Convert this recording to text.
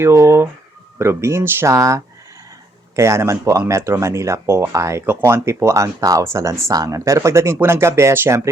Probinsya. Kaya naman po ang Metro Manila po ay kukonti po ang tao sa lansangan. Pero pagdating po ng gabi, syempre.